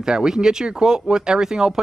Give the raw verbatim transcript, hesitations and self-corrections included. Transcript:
That we can get you a quote with everything all put.